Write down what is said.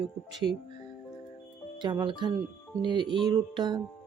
করছি। জামালখানের এই রোডটা।